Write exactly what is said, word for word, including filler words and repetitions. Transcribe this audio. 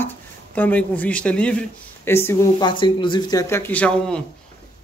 Também com vista livre. Esse segundo quarto, inclusive, tem até aqui já um,